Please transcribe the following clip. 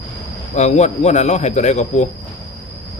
งวดนั้นเราให้ตัวใดก็ปู